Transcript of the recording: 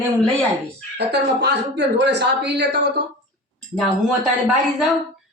હું લઈ આવીશ. અત્યારમાં 5 રૂપિયા જોડે ચા પી લેતા હો તો. ના, હું અત્યારે બારી જાઉં.